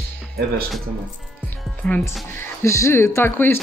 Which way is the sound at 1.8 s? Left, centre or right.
Centre.